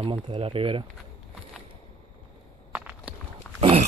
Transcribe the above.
Monte de la Ribera.